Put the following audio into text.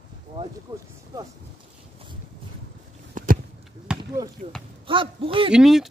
Ouais, Diego, qu'est-ce qui se passe? Vas-y, Diego, frappe, bourrine. Une minute.